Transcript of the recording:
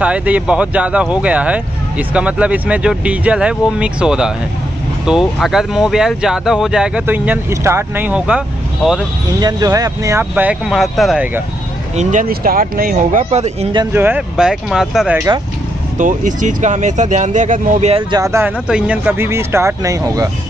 शायद ये बहुत ज़्यादा हो गया है, इसका मतलब इसमें जो डीजल है वो मिक्स हो रहा है। तो अगर मोबिल ज़्यादा हो जाएगा तो इंजन स्टार्ट नहीं होगा और इंजन जो है अपने आप बैक मारता रहेगा। इंजन स्टार्ट नहीं होगा पर इंजन जो है बैक मारता रहेगा। तो इस चीज़ का हमेशा ध्यान दें, अगर मोबिल ज़्यादा है ना तो इंजन कभी भी स्टार्ट नहीं होगा।